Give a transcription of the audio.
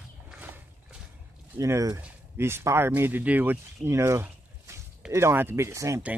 You know, inspire me to do what, you know, it don't have to be the same thing.